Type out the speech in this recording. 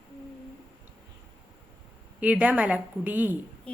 Edamalakkudi.